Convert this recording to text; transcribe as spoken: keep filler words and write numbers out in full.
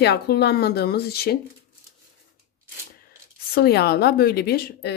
Yağ kullanmadığımız için sıvı yağla böyle bir